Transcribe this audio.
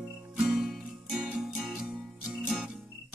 (no speech)